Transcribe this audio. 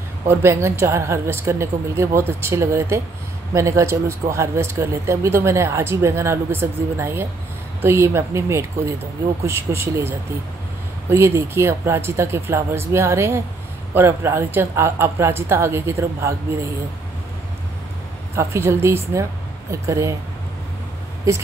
और बैंगन 4 हार्वेस्ट करने को मिल गए, बहुत अच्छे लग रहे थे। मैंने कहा चलो उसको हार्वेस्ट कर लेते हैं। अभी तो मैंने आज ही बैंगन आलू की सब्ज़ी बनाई है, तो ये मैं अपनी मेड को दे दूँगी, वो खुशी खुशी ले जाती है। और ये देखिए अपराजिता के फ्लावर्स भी आ रहे हैं और अपराजिता आगे की तरफ भाग भी रही है। काफ़ी जल्दी इसने करे हैं। इसके।